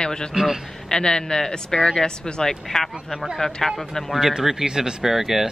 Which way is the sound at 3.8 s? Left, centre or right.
Centre.